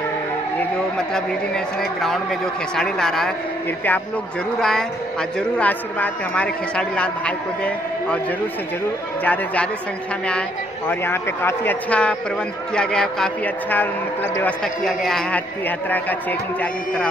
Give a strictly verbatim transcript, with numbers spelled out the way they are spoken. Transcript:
ये जो मतलब ready national ground में जो खेसारी ला रहा है, कृपया आप लोग ज़रूर आएँ और ज़रूर आशीर्वाद हमारे खेसारी लाल भाई को दें और ज़रूर से ज़रूर ज़्यादा से ज़्यादा संख्या में आएँ। और यहाँ पे काफ़ी अच्छा प्रबंध किया गया है, काफ़ी अच्छा मतलब व्यवस्था किया गया है, हर हर तरह का चेकिंग चाकिंग करा।